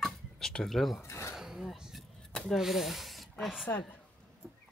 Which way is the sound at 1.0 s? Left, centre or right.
Left.